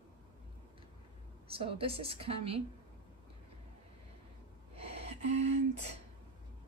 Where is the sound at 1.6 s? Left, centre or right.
Right.